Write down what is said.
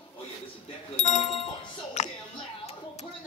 Oh yeah, this is definitely making fart so damn loud. Well, put it in.